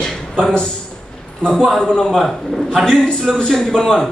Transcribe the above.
Bad nga kwah ruh ban ong ba hadien ki celebration ki ban wan.